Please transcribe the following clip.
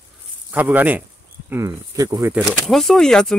株がね、うん、結構増えてる。細いやつ。